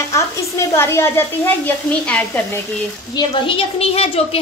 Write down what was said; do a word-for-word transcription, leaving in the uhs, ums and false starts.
अब इसमें बारी आ जाती है यखनी ऐड करने की। ये वही यखनी है जो कि।